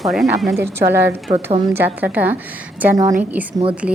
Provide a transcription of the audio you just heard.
করেন, আপনাদের চলার প্রথম যাত্রাটা যেন অনেক স্মুথলি।